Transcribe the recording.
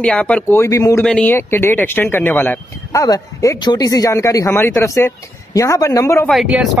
यहाँ पर कोई भी मूड में नहीं है कि डेट एक्सटेंड करने वाला है। अब एक छोटी सी जानकारी हमारी तरफ से, यहाँ पर number of ITRs।